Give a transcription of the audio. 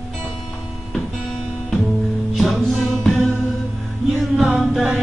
Trong ưu tư những ngón tay.